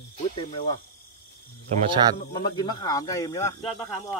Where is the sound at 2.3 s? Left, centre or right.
Centre.